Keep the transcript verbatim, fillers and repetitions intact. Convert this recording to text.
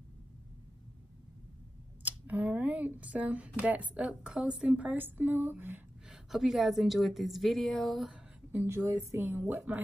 All right, so that's up close and personal. Hope you guys enjoyed this video. Enjoyed seeing what my